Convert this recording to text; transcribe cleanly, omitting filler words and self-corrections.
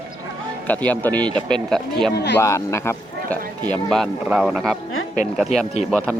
กระเทียมตัวนี้จะเป็นกระเทียมบ้านนะครับ กระเทียมบ้านเรานะครับ เป็นกระเทียมที่บ่ทัน